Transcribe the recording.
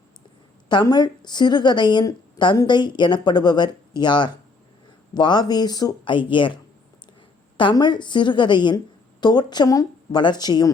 தமிழ் சிறுகதையின் தந்தை எனப்படுபவர் யார்? வ.வே.சு. ஐயர். தமிழ் சிறுகதையின் தோற்றமும் வளர்ச்சியும்.